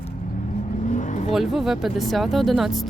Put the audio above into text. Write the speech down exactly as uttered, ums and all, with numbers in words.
Volvo V п'ятдесят одинадцятого.